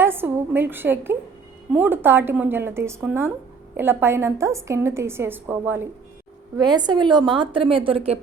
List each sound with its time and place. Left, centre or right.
0.0 s a woman's voice: centre